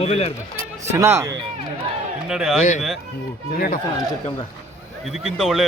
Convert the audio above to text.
ಹಿನ್ನಡೆ ಆಗಿದೆ. ಇದಕ್ಕಿಂತ ಒಳ್ಳೆ.